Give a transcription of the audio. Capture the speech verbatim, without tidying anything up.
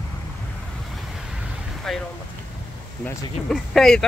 Hayır, olmadı. Ben çekeyim mi? Hayır.